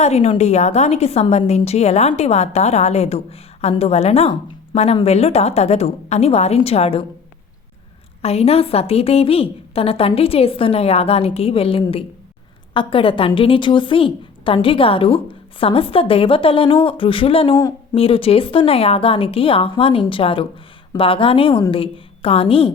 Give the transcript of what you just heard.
వారి నుండి యాగానికి సంబంధించి ఎలాంటి వార్త రాలేదు. అందువలన మనం వెళ్ళుట తగదు అని వారించాడు. అయినా సతీదేవి తన తండ్రి చేస్తున్న యాగానికి వెళ్ళింది. అక్కడ తండ్రిని చూసి, తండ్రిగారు, సమస్త దేవతలను ఋషులను మీరు చేస్తున్న యాగానికి ఆహ్వానించారు, బాగానే ఉంది. కానీ